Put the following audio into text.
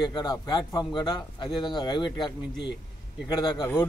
ఇక్కడ ప్లాట్ఫామ్ కూడా అదేవిధంగా రైల్వే ట్రాక్ నుంచి ఇక్కడ దాకా రోడ్డు.